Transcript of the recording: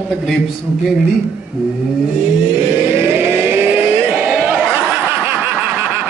The grapes. Okay, ready?